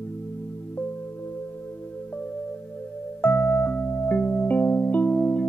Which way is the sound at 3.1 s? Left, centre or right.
Left.